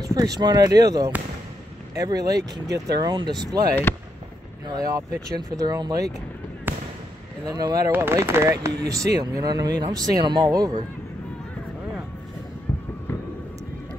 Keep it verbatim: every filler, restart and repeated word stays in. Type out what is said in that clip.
It's a pretty smart idea, though. Every lake can get their own display. You know, they all pitch in for their own lake. And then no matter what lake you're at, you, you see them, you know what I mean? I'm seeing them all over. Oh, yeah.